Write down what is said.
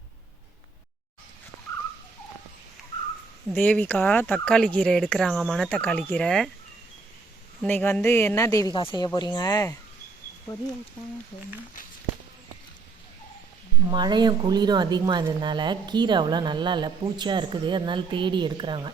தேவிகா தக்காளி கீரை எடுக்கிறாங்க, மணத்தக்காளி கீரை. இன்றைக்கி வந்து என்ன தேவிகா செய்ய போகிறீங்க? பொரியல் தாங்க செய்யணும். மழையும் குளிரும் அதிகமாக இருந்ததுனால கீரை அவ்வளோ நல்லா இல்லை, பூச்சியாக இருக்குது. அதனால தேடி எடுக்கிறாங்க.